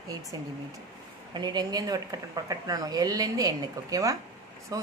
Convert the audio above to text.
8 centimetre பண்ணிவிட்டு எங்கேருந்து cut பண்ணணும்? எல்லேருந்து எண்ணுக்கு, ஓகேவா? ஸோ.